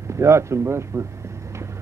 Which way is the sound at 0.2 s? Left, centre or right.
Right.